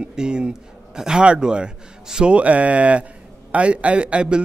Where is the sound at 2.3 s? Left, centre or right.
Right.